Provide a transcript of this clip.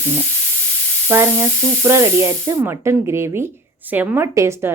பாருங்கள், சூப்பராக ரெடி ஆயிடுச்சு மட்டன் கிரேவி. செம்ம டேஸ்ட்டாக.